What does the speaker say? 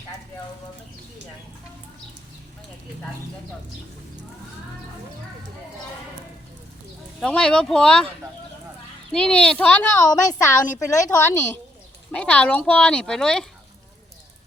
ดอกไม้บ่พอ นี่นี่ถอนเขาเอาไม้สาวนี่ไปเลยถอนนี่ ไม้สาวหลวงพ่อนี่ไปเลย